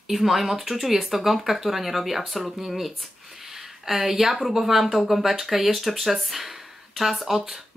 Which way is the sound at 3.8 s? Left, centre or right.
Centre.